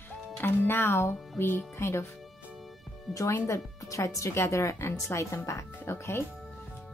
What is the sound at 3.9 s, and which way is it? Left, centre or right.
Speech, left.